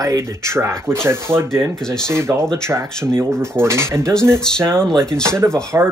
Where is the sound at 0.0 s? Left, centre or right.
Right.